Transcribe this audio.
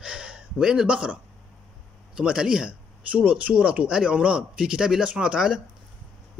وإن البقرة ثم تليها سورة آل عمران في كتاب الله سبحانه وتعالى.